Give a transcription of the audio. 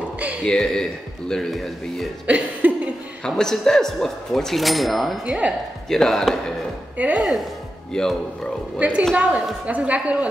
Yeah, it literally has been years. How much is this? What, $14.99? Yeah. Get out of here. It is. Yo, bro. What? $15. That's exactly what it was.